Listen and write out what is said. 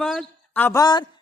આભાર.